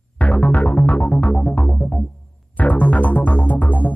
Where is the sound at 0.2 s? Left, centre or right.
Left.